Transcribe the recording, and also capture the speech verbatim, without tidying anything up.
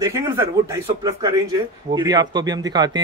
देखेंगे ना सर, वो ढाई सौ प्लस का रेंज है। ये देखो वो भी आपको अभी हम दिखाते हैं।